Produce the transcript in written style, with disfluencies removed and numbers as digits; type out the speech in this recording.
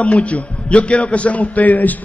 Mucho. Yo quiero que sean ustedes.